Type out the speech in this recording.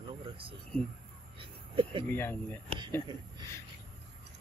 Miyang.